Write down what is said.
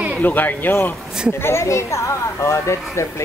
Lugar nyo. Ano dito? Oh, that's the place.